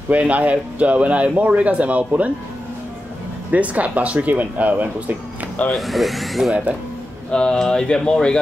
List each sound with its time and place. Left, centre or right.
0.1 s speech: centre
3.5 s speech: centre
5.8 s speech: centre
7.2 s speech: centre